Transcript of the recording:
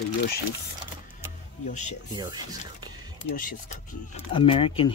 Yoshi's. Yoshi's. Yoshi's cookie. Yoshi's cookie. American.